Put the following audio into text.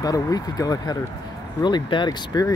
About a week ago, I had a really bad experience.